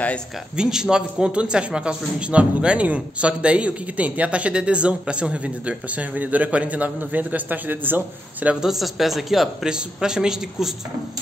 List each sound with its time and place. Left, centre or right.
0.6 s a man's voice: centre; by 8.5 s right
8.5 s speech: centre